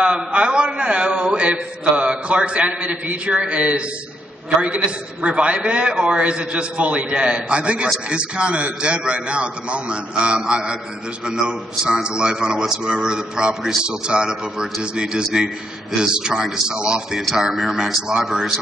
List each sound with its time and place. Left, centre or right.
0.0 s a man's voice: centre